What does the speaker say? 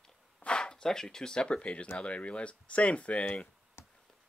It's actually two separate pages now that I realize. Same thing.